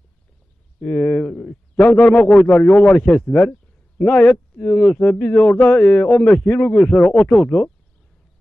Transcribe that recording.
Jandarma koydular, yolları kestiler. Nihayet bizi orada 15-20 gün sonra oturdu.